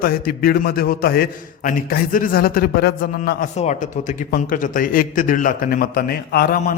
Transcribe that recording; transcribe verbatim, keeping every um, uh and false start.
आहे ती बीडमध्ये होत आहे आणि काही जरी झालं तरी बऱ्याच जणांना असं वाटत होतं की पंकजाताई एक ते दीड लाखांनी मताने आरामानं.